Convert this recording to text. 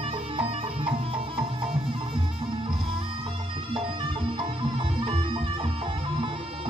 (no speech)